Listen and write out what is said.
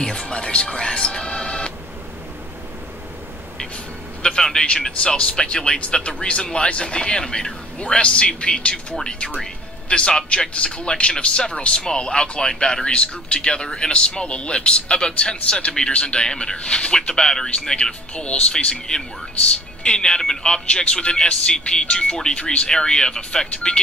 Of Mother's grasp. The Foundation itself speculates that the reason lies in the Animator, or SCP-243. This object is a collection of several small alkaline batteries grouped together in a small ellipse about 10 centimeters in diameter, with the battery's negative poles facing inwards. Inanimate objects within SCP-243's area of effect begin